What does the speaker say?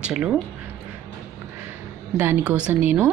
దానికోసం నేను